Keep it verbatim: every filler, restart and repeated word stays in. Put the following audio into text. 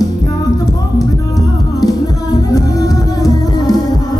อยากจะพบไปน้อง